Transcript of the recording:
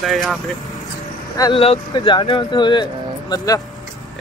है यहाँ पे। लोग को जाने में थोड़े मतलब।